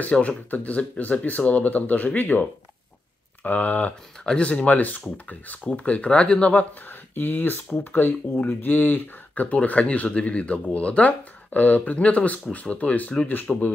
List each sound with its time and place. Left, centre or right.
0.0 s speech: left
3.4 s speech: left
6.9 s speech: left
13.5 s speech: centre